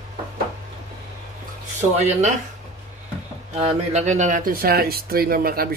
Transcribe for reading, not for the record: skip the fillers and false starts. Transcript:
So ayan na. Nailagay na natin sa strainer mga kabisdak.